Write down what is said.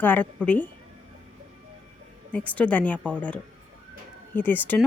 ಖಾರದ ಪುಡಿ, ನೆಕ್ಸ್ಟು ಧನಿಯಾ ಪೌಡರು, ಇದಿಷ್ಟನ್ನು.